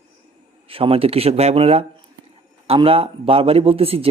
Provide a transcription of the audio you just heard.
সম্মানিত কৃষক ভাই বোনেরা, আমরা বারবারই বলতেছি যে।